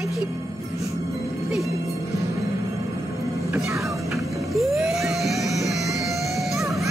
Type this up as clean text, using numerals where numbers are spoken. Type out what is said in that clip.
Please. No!